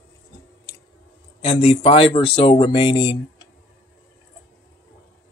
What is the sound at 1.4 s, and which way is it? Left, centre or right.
Speech, left.